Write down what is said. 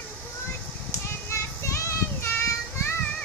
The woods, and I said, now,